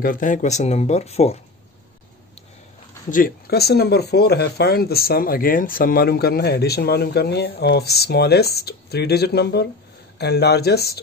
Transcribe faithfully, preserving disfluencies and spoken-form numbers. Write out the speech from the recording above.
करते हैं question number four. जी, question number four है find the sum, again sum मालूम करना है, एडिशन मालूम करनी है of smallest three digit number and largest.